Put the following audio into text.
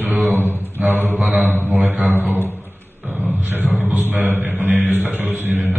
Návrhu pána Moleka ako šéfa klubu Smer ako nie je dostačujúci, neviem.